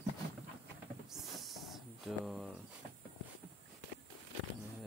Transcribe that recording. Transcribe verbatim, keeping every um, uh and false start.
Door.